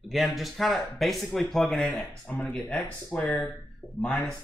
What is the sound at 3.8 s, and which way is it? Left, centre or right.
Speech, left.